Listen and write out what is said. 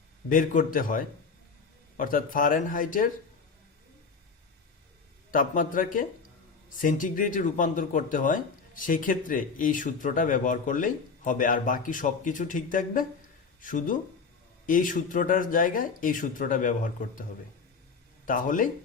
বের করতে হয়, অর্থাৎ ফারেনহাইটের তাপমাত্রাকে সেন্টিগ্রেডে রূপান্তর করতে হয়, সেক্ষেত্রে এই সূত্রটা ব্যবহার করলেই হবে, আর বাকি সব কিছু ঠিক থাকবে, শুধু এই সূত্রটার জায়গায় এই সূত্রটা ব্যবহার করতে হবে, তাহলেই।